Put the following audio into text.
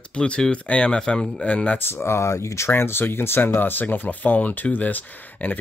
Bluetooth, AM, FM, and that's you can transit, so you can send a signal from a phone to this, and if